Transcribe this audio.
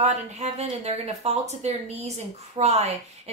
God in heaven, and they're going to fall to their knees and cry.